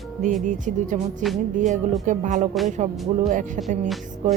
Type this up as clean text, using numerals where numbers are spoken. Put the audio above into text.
দিয়ে দিয়েছি 2 চামচ চিনি। দিয়ে এগুলোকে ভালো করে সবগুলো একসাথে মিক্স করে।